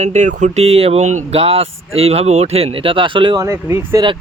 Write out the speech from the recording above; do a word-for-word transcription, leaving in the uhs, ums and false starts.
কারেন্টের খুঁটি এবং গাছ এইভাবে ওঠেন, এটা তো আসলে অনেক রিস্কের।